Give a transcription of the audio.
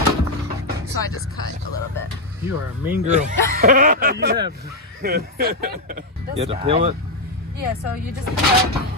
So I just cut a little bit. You are a mean girl. You have. You have to peel it? Yeah, so you just cut.